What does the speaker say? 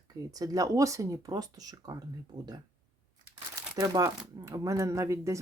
Це для осені просто шикарний буде. Треба, в мене навіть десь.